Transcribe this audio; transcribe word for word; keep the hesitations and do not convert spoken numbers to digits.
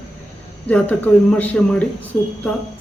ಜಾತಕ ವಿಮರ್ಶೆ ಮಾಡಿ ಸೂಕ್ತ.